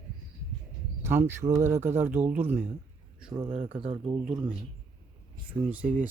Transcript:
Tam şuralara kadar doldurmuyor. Şuralara kadar doldurmuyor. Suyun seviyesi.